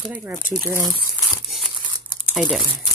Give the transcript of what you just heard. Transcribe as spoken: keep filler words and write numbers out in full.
Did I grab two journals? I did.